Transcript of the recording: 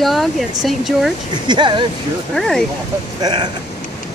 Dog at St. George? Yeah, sure. All right.